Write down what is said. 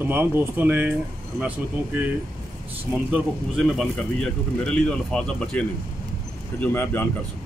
तमाम दोस्तों ने, मैं समझता हूँ कि समंदर को कूज़े में बंद कर दिया, क्योंकि मेरे लिए तो अल्फाज अब बचे नहीं कि जो मैं बयान कर सकूँ।